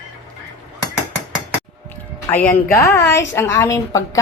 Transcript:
Ayan guys, ang aming pagkain.